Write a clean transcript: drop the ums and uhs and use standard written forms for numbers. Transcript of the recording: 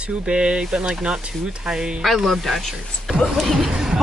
Too big, but like not too tight. I love dad shirts.